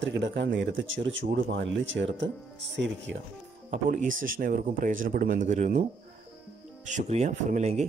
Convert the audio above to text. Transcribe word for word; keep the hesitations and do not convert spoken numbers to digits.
കിടക്കാൻ നേരത്ത് ചെറു ചൂട് പാലിൽ ചേർത്ത് സേവിക്കുക. അപ്പോൾ ഈ സെഷൻ ഏവർക്കും പ്രയോജനപ്പെടുമെന്ന് കരുതുന്നു. ശുക്രിയ. ഫിർ മിലേംഗെ.